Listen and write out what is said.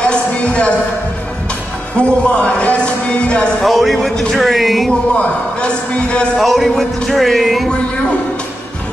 That's me, that's who am I? That's me, that's Odie with the dream. Who am I? That's me, that's Odie with the dream. Who are you?